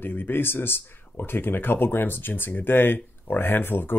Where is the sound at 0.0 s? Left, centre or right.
Left.